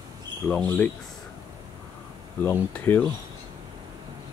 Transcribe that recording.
Long legs, long tail.